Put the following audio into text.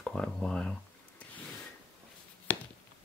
Quite a while.